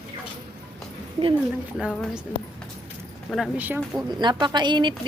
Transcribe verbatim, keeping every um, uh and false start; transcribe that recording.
Ganda ng flowers. Oh. Marami siyang puno. Napakainit.